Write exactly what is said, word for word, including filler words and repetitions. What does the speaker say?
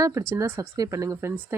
பிடிச்சிருந்தா சப்ஸ்கிரைப் பண்ணுங்கள் ஃப்ரெண்ட்ஸ்.